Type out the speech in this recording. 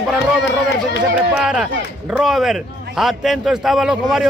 Para Robert, Robert que se prepara. Robert, atento estaba Loco Mario.